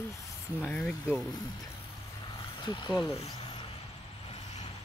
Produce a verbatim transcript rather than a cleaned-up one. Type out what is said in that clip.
Marigold. Two colors.